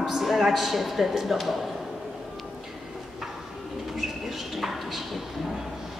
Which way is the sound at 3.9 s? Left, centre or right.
Centre.